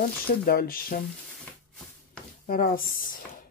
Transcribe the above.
Дальше, дальше. Раз.